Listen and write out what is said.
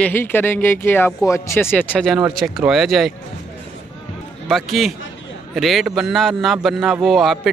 यही करेंगे कि आपको अच्छे से अच्छा जानवर चेक करवाया जाए। बाकी रेट बनना ना बनना वो आप पे।